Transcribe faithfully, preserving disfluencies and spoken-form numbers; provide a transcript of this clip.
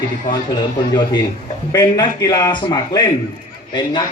กิติพรเฉลิมพลโยธิน เป็นนักกีฬาสมัครเล่น เป็นนัก